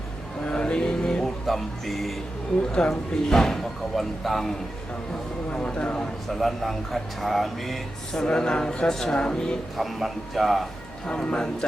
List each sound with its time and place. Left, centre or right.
0.4 s a sound: centre
1.2 s speech: centre
5.5 s speech: left
6.2 s speech: centre
9.7 s speech: centre
11.0 s speech: centre